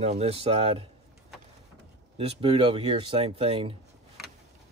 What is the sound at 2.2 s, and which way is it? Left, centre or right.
Speech, centre.